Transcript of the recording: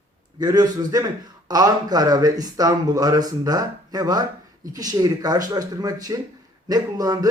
Görüyorsunuz değil mi? Ankara ve İstanbul arasında ne var? İki şehri karşılaştırmak için ne kullandık?